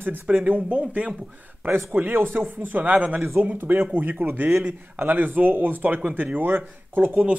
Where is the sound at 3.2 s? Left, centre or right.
Right.